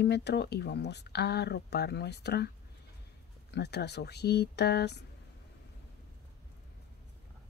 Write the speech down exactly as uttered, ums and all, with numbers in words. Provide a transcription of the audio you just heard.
Y vamos a arropar nuestra, nuestras hojitas.